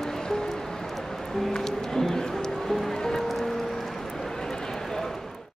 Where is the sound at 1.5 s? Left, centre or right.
Centre.